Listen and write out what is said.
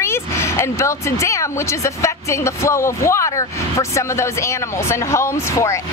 And built a dam, which is affecting the flow of water for some of those animals and homes for it.